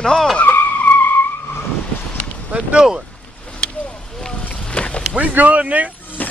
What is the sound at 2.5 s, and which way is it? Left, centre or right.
Speech, right.